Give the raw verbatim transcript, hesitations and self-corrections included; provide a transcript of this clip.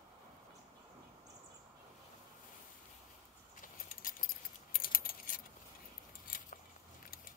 (no speech)